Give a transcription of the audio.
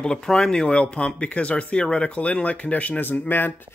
Able to prime the oil pump because our theoretical inlet condition isn't met.